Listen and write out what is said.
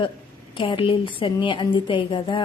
Calories అన్నీ అందుతాయి కదా.